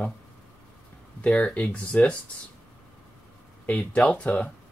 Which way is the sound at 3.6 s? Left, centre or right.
Left.